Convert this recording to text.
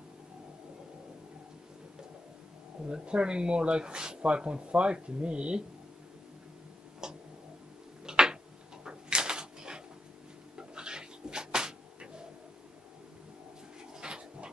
They're turning more like 5.5 to me.